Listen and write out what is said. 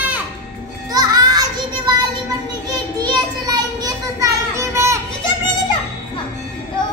तो आज ही दिवाली बनने के दिए चलाएंगे सोसाइटी में। तो।